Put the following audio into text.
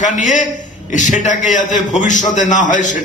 নিয়ে সেটাকে যাতে ভবিষ্যতে না হয়।